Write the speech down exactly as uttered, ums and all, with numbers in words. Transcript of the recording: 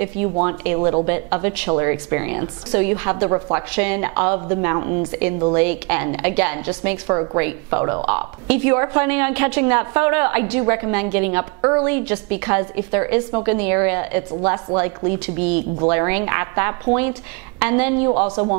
If you want a little bit of a chiller experience. So you have the reflection of the mountains in the lake, and again, just makes for a great photo op. If you are planning on catching that photo, I do recommend getting up early, just because if there is smoke in the area, it's less likely to be glaring at that point. And then you also won't